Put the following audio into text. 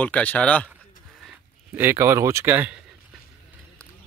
का इशारा, एक ओवर हो चुका है।